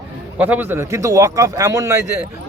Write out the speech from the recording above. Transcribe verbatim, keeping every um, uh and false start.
কথা বুঝতে পারলেন? কিন্তু ওয়াকাফ এমন নাই যে।